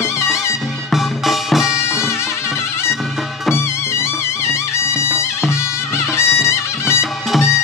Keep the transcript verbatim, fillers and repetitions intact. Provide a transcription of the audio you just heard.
(no speech)